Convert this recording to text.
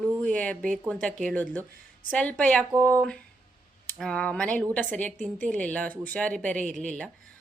ಬೇಕು ಅಂತ ಕೇಳಿದ್ಲು. ಸ್ವಲ್ಪ ಯಾಕೋ ಮನೇಲಿ ಊಟ ಸರಿಯಾಗಿ ತಿಂತಿರಲಿಲ್ಲ, ಹುಷಾರಿ ಬೇರೆ ಇರಲಿಲ್ಲ.